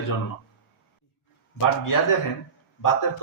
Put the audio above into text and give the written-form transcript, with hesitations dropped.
জন্য। বাট গিয়া দেখেন বাতের।